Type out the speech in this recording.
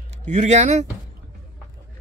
Yurgani?